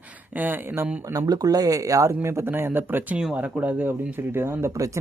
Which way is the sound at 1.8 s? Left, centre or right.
Right.